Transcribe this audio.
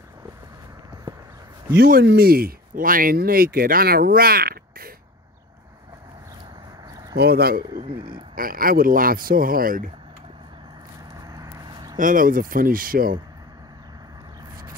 You and me lying naked on a rock. Oh, that I would laugh so hard. Oh, that was a funny show.